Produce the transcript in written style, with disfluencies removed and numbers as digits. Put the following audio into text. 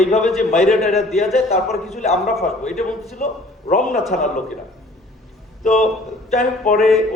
এইভাবে যে মাইরা টাইরা দেওয়া যায়, তারপরে কিছু হলে আমরা ফাঁসবো, এটা বলতেছিল রমনা থানার লোকেরা। তো যাই হোক, পরে।